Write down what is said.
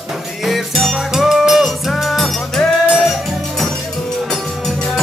E ele se apagou, o sanfoneiro.